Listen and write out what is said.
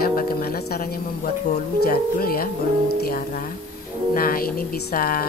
Bagaimana caranya membuat bolu jadul ya, bolu mutiara. Nah, ini bisa.